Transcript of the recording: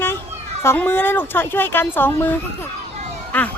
ไงสองมือเลยลูกช่วยช่วยกันสองมือ อ่ะ